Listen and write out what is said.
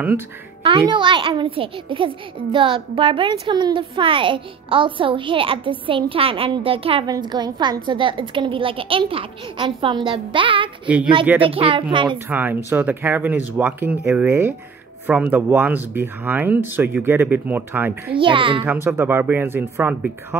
I know why I want to say, because the barbarians come in the front also hit at the same time, and the caravan is going front, so that it's going to be like an impact. And from the back, you get a bit more time. So the caravan is walking away from the ones behind, so you get a bit more time. Yeah. And in terms of the barbarians in front, because